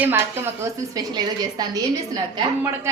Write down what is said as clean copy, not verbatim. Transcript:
మా అక్క మా కోసం స్పెషల్ ఏదో చేస్తాంది. ఏం చేస్తున్నావు అక్క? గుమ్మడికాయ.